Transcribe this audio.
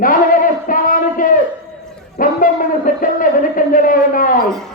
నాలుగవ స్థానానికి 19 సెకండ్ల వెనుకంజలో ఉన్నాయి.